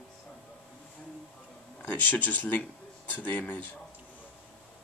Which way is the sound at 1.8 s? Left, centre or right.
Left.